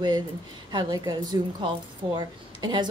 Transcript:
with and had like a Zoom call for, and has